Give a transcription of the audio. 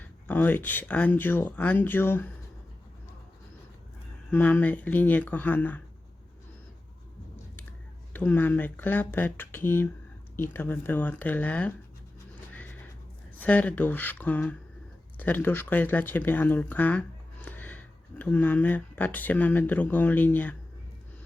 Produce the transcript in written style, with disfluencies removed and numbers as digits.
Ojć, Andziu, Andziu. Mamy linię, kochana. Tu mamy klapeczki i to by było tyle. Serduszko. Serduszko jest dla Ciebie, Anulka. Tu mamy, patrzcie, mamy drugą linię.